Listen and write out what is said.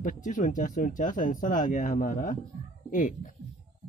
25 49 49, answer आ गया हमारा 1।